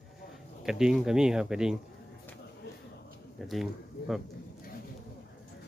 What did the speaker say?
กระดิ่งก็มีครับกระดิ่ง กระดิ่งพวก